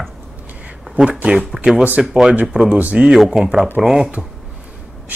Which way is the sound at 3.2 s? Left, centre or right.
Centre.